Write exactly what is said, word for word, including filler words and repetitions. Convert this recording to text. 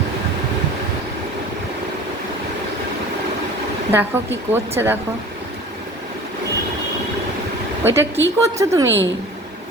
দেখো কি করছে, দেখো। ওইটা কি করছো তুমি?